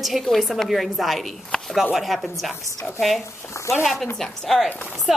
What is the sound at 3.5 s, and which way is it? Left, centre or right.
Speech, left.